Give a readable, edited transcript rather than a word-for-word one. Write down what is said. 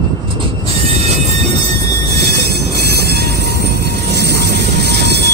(no speech)